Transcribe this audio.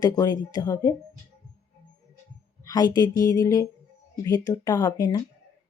করে দিতে হবে। হাইতে দিয়ে দিলে ভেতরটা হবে না।